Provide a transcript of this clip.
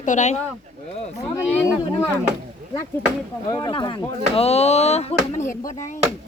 ตัวใด บ่ มันมีอยู่นำ ลักที่เพิ่นเฮ็ดกองฟอนแล้วหั่น โอ้ พูดให้มันเห็นบ่ได้